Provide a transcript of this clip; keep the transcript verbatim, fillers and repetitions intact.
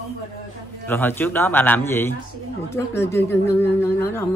Rồi hồi trước đó bà làm cái gì? Hồi trước tôi, tôi, tôi, tôi, nó làm.